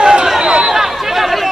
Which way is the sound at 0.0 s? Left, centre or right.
Right.